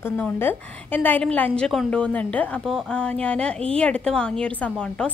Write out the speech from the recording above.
കൊണ്ട് എന്തായാലും ലഞ്ച് കൊണ്ടുപോകുന്നുണ്ട്. അപ്പോൾ ഞാൻ ഈ അടുത്ത് വാങ്ങിയൊരു സംഭവം കേട്ടോ.